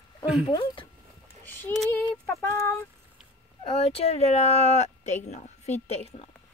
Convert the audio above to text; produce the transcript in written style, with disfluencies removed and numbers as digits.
Un punct și papam, cel de la Techno, Fit Techno.